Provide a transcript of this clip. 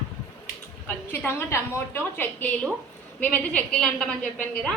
ఖచ్చితంగా టమోటో చట్నీలు, మేమైతే చట్నీలు అంటామని చెప్పాను కదా.